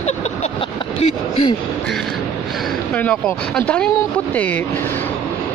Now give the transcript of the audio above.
Ay nako, ang dami mong puti.